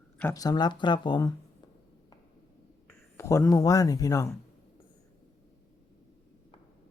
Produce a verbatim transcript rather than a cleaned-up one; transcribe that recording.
ครับสำหรับครับผม ผลเมื่อวานนี่พี่น้อง